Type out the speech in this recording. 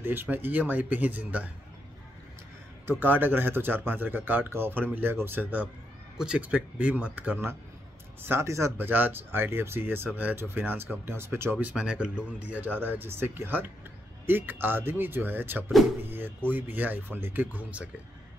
देश में EMI पे ही ज़िंदा है। तो कार्ड अगर है तो 4-5 हज़ार का कार्ड का ऑफर मिल जाएगा, उससे ज़्यादा कुछ एक्सपेक्ट भी मत करना। साथ ही साथ बजाज, IDFC ये सब है जो फिनांस कंपनी है, उस पर 24 महीने का लोन दिया जा रहा है, जिससे कि हर एक आदमी जो है, छपरी भी है, कोई भी है, आईफोन लेके घूम सके।